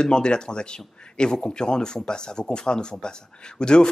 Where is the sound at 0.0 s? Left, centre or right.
Left.